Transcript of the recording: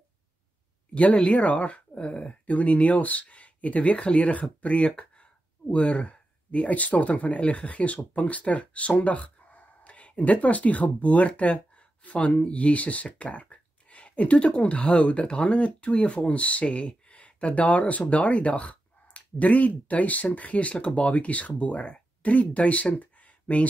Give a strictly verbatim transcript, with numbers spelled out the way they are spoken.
Julle leraar, uh, Dominee Neels, het 'n week gelede gepreek oor die uitstorting van die Heilige Gees op Pinkster Sondag. En dit was die geboorte van Jesus se kerk. En toe het ek onthou dat Handelinge twee vir ons sê dat daar is op daardie dag drieduisend geestelike babietjies gebore. drieduisend mense.